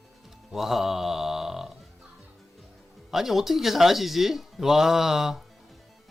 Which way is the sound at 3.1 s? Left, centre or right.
Centre.